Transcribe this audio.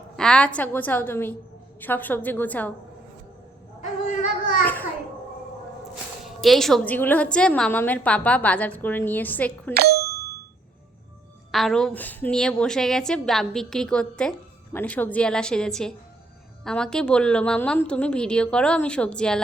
আচ্ছা গোছাও, তুমি সব সবজি গোছাও। এই সবজিগুলো হচ্ছে মামামের পাপা বাজার করে নিয়ে এসছে এক্ষুনি, আরও নিয়ে বসে গেছে বিক্রি করতে, মানে সবজিওয়ালা সেজেছে। আমাকে বললো, মাম্মাম তুমি ভিডিও করো, আমি সবজিওয়ালা।